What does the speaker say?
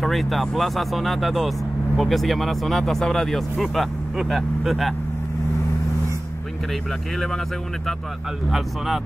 Plaza Sonata 2. ¿Por qué se llamará Sonata? Sabrá Dios. Fue increíble. Aquí le van a hacer una estatua al Sonata.